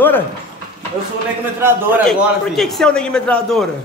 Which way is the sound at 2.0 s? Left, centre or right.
Centre.